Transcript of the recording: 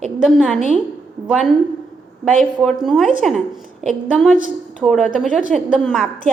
એકદમ નાની 1/4નું હોય છે ને, એકદમ જ થોડો, તમે જો છે, એકદમ માપથી.